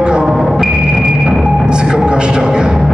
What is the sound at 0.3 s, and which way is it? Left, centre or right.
Music, centre.